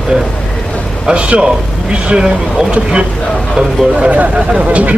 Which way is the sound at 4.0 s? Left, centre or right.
Right.